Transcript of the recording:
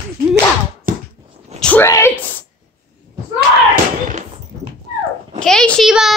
No. Treats! Treats! Okay, Sheba.